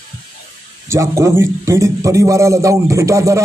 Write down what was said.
ज्या कोविड पीडित परिवाराला जाऊन भेटा जरा.